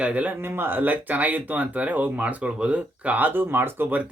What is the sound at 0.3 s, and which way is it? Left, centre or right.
Speech, right.